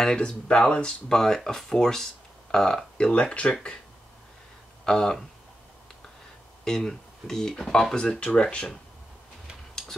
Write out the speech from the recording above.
And it is balanced by a force electric in the opposite direction. So